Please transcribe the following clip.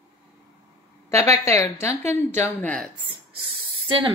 That back there, Dunkin' Donuts cinnamon.